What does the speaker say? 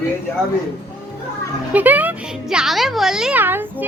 যাবে। যাবে বললেই আসছে।